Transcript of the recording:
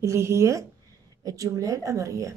اللي هي الجملة الأمرية.